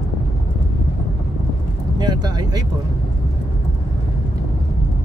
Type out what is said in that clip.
Nia ta ay iPhone.